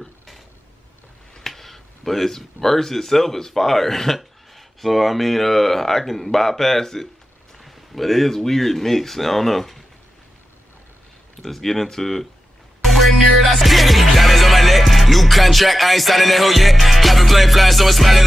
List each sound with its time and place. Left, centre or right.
1.4 s speech: centre
7.5 s speech: centre
11.4 s speech: centre
12.8 s music: centre